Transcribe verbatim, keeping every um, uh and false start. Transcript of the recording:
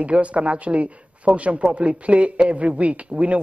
The girls can actually function properly, play every week. We know.